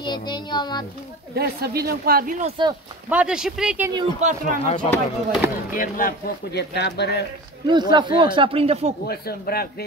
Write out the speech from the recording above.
Da, să vină cu vină să vadă și prietenii lui patroanul ce mai Suntem la focul de tabără. Nu, la foc, să aprinde focul. O să îmbrac pe